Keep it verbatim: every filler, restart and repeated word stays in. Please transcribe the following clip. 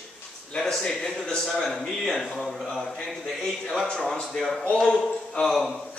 Let us say ten to the seven million or uh, ten to the eight electrons, they are all um,